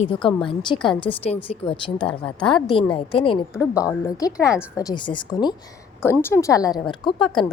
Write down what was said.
ఇది ఒక మంచి కన్సిస్టెన్సీకి వచ్చిన తర్వాత దీన్ని అయితే నేను ఇప్పుడు బౌల్లోకి ట్రాన్స్ఫర్ చేసేసుకుని కొంచెం చల్లారే వరకు పక్కన.